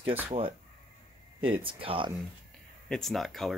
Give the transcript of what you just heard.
Guess what? It's cotton. It's not color.